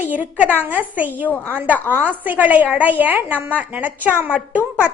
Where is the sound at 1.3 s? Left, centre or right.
Left.